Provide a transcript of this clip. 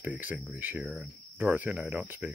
Speaks English here, and Dorothy and I don't speak.